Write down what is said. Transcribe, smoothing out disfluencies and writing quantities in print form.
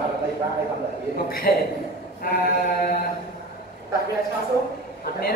OK អឺ តាគេឆ្ងល់សួរ អត់មាន។